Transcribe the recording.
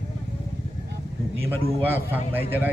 ลูกนี้มาดูว่าฝั่งไหนจะได้